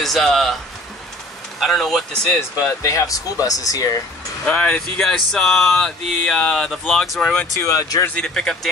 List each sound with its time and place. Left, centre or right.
0.0 s speech: centre
1.6 s speech: centre
2.8 s speech: left
4.5 s speech: centre
7.5 s speech: left
8.2 s speech: centre